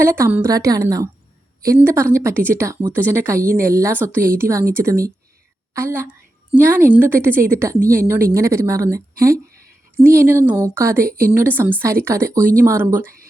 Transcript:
വല്ല തമ്പ്രാട്ടിയാണെന്നോ? എന്ത് പറഞ്ഞ് പറ്റിച്ചിട്ടാ മുത്തച്ഛന്റെ കയ്യിൽ നിന്ന് എല്ലാ സ്വത്തും എഴുതി വാങ്ങിച്ചത് നീ? അല്ല, ഞാൻ എന്ത് തെറ്റ് ചെയ്തിട്ടാ നീ എന്നോട് ഇങ്ങനെ പെരുമാറുന്നത്? നീ എന്നൊന്ന് നോക്കാതെ എന്നോട് സംസാരിക്കാതെ ഒഴിഞ്ഞു മാറുമ്പോൾ